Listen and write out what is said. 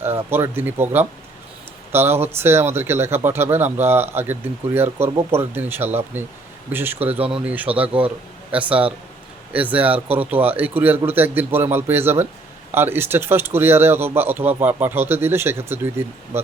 পরের দিনই প্রোগ্রাম, তারা হচ্ছে আমাদেরকে লেখা পাঠাবেন, আমরা আগের দিন কুরিয়ার করব, পরের দিন ইনশাল্লাহ আপনি বিশেষ করে জননী, সদাগর, এসআর, এজেআর, করতোয়া এই কুরিয়ারগুলোতে একদিন পরে মাল পেয়ে যাবেন। আর স্টেড ফাস্ট কুরিয়ারে অথবা পাঠাতে দিলে সেক্ষেত্রে 2 দিন বা